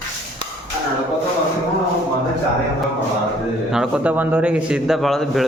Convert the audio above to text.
ನಡ್ಕೋತ ಬಂದವ್ರಿಗೆ ಸೀದಾ ಬಳದು.